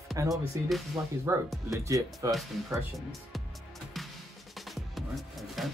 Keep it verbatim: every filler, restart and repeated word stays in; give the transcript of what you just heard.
And obviously this is like his robe. Legit first impressions. All right, okay.